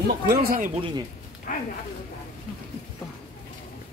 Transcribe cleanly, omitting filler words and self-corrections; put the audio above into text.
엄마 고향상에 모르니? 이뻐.